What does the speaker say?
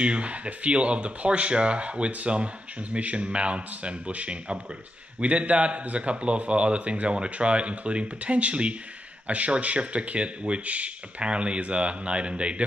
The feel of the Porsche with some transmission mounts and bushing upgrades. We did that. There's a couple of other things I want to try, including potentially a short shifter kit, which apparently is a night and day difference.